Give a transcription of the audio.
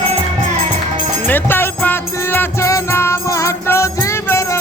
নেতাই পাতি আছে নাম হট জীবের।